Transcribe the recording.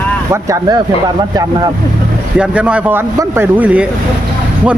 วันจันทร์เด้อเพียงบ้านวันจันทร์นะครับเตือนจะน้อยเพราะวันมันไปดูอีหลี งวด